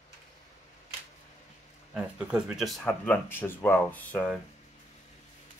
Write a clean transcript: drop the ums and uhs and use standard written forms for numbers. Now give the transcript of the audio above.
And it's because we just had lunch as well, so.